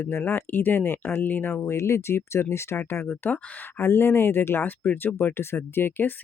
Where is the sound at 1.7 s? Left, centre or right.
Left.